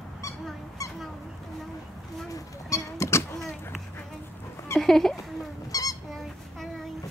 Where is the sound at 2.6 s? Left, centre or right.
Left.